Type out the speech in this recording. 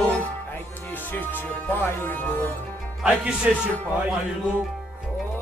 اَکہِ شیٚچھِ پایہِ لوٚگ۔ اَکہِ شیٚچھِ پایہِ لوٚگ۔